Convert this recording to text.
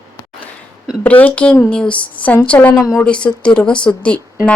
Breaking news: ಸಂಚಲನ ಮೂಡಿಸುತ್ತಿರುವ ಸುದ್ದಿ.